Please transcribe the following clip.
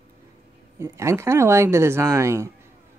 I kind of like the design.